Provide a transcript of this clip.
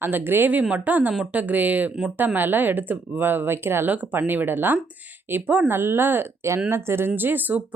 அந்த கிரேவி மட்டும் அந்த முட்டை மேலே எடுத்து வைக்கிற அளவுக்கு பண்ணி விடலாம். இப்போது நல்லா எண்ணெய் திரிஞ்சு.